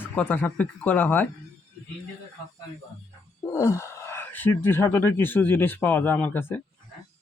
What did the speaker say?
কথা সাপেক্ষে করা হয়। সিদ্ধি সাধনে কিছু জিনিস পাওয়া যায় আমার কাছে।